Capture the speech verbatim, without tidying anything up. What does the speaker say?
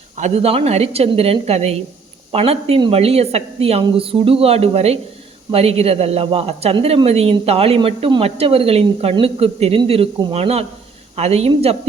அதுதான் அரிச்சந்திரன் கதை. பணத்தின் வலிய சக்தி அங்கு சுடுகாடு வரை வருகிறதல்லவா? சந்திரமதியின் தாலி மட்டும் மற்றவர்களின் கண்ணுக்குத் தெரிந்திருக்குமானால் அதையும் ஜப்தி.